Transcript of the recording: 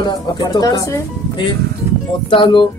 O que toca é botalo.